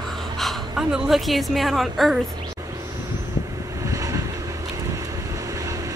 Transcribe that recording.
I'm the luckiest man on earth.